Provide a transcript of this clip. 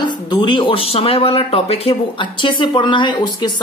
दूरी और समय वाला टॉपिक है वो अच्छे से पढ़ना है। उसके।